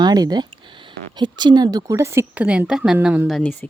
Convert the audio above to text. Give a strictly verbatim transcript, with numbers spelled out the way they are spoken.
ಮಾಡಿದರೆ ಹೆಚ್ಚಿನದ್ದು ಕೂಡ ಸಿಗ್ತದೆ ಅಂತ ನನ್ನ ಒಂದು ಅನಿಸಿಕೆ.